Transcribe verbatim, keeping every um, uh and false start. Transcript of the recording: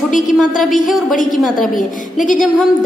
छोटी की मात्रा भी है और बड़ी की मात्रा भी है, लेकिन जब हम।